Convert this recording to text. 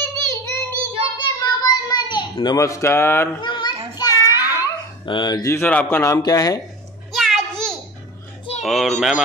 नमस्कार। नमस्कार। जी सर, आपका नाम क्या है? याजी। और मैम।